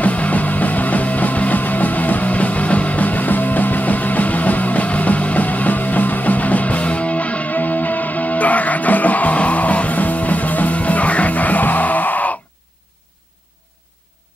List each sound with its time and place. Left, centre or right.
0.0 s music: left